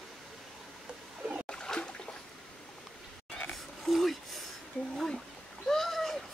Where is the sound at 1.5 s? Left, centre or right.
Centre.